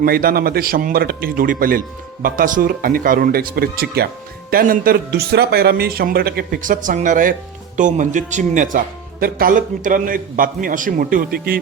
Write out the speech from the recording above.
मैदानामध्ये 100% ही जोडी पळेल, बकासूर आणि कारुंडे एक्सप्रेस चिक्या. त्यानंतर दुसरा पैरा मी 100% फिक्सच सांगणार आहे, तो म्हणजे चिमण्याचा. तर कालच मित्रांनो एक बातमी अशी मोठी होती की.